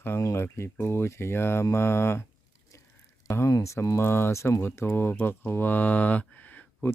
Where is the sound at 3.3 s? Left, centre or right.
Left.